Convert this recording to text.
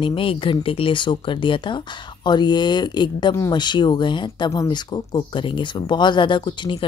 में 1 घंटे के लिए सोक कर दिया था और ये एकदम मशी हो गए हैं। तब हम इसको कुक करेंगे। इसमें बहुत ज़्यादा कुछ नहीं।